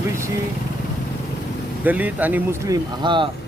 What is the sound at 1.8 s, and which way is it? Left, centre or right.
Speech, centre.